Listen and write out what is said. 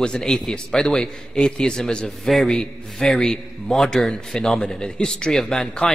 Was an atheist. By the way, atheism is a very, very modern phenomenon. In the history of mankind,